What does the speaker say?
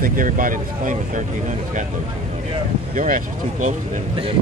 Think everybody that's claiming 1,300's got 1,300. Your ass is too close to them for them.